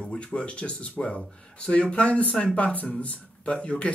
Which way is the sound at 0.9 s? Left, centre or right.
Left.